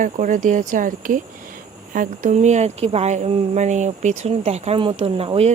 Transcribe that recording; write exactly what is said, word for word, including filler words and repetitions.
করে দিয়েছে আর কি, একদমই আর কি মানে পেছনে দেখার মতন না ওই।